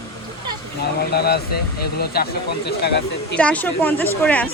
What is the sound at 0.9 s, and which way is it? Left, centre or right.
Speech, left.